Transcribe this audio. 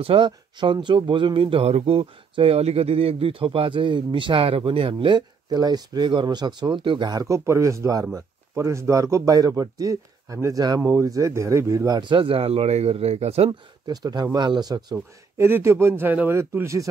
छ, सन्चो बोजोमिन्टहरूको चाहिँ अलिकति एक दुई थोपा चाहिँ मिसाएर पनि हामीले त्यसलाई स्प्रे गर्न सक्छौँ। त्यो घारको प्रवेशद्वारमा, प्रवेशद्वारको बाहिरपट्टि हामीले जहाँ मौरी चाहिँ धेरै भिडभाड छ, जहाँ लडाइँ गरिरहेका छन् त्यस्तो ठाउँमा हाल्न सक्छौँ। यदि त्यो पनि छैन भने तुलसी।